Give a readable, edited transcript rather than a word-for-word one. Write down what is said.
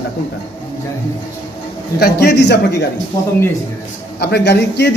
কোনটা? আমি জানি না। কে দিছে আপনাকে গাড়ি? প্রথম নিয়েছি। আপনার গাড়ি কে?